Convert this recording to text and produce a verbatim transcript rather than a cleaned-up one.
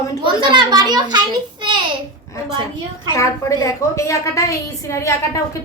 বন্ধুরা বাড়িও খাই নিচ্ছে। আচ্ছা, বাড়িও খাই। তারপরে দেখো এই আঁকাটা, এই সিনারি আঁকাটা ওকে।